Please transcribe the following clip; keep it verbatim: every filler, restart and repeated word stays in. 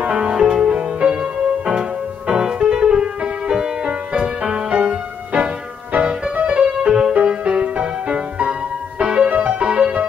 (no speech)